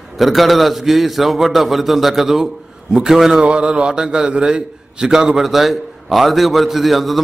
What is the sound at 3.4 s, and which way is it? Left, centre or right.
A man's voice, right.